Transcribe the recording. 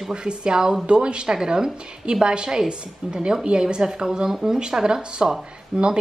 Oficial do Instagram e baixa esse, entendeu? E aí você vai ficar usando um Instagram só. Não tem